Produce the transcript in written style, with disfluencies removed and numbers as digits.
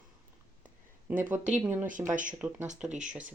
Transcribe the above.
Не потрібні, ну хіба що тут на столі щось.